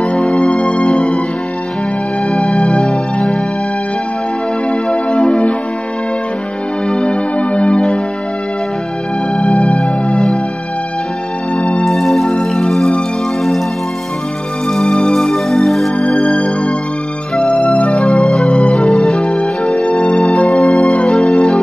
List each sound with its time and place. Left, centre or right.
0.0 s music: left
2.3 s music: left
6.9 s music: centre
9.4 s music: left
9.8 s music: centre
11.5 s music: left
11.8 s music: centre
14.7 s music: centre
16.0 s music: left
17.9 s music: centre
18.6 s music: left
20.5 s music: centre